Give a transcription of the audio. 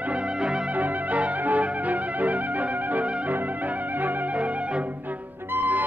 (no speech)